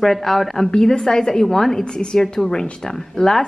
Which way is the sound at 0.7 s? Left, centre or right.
Centre.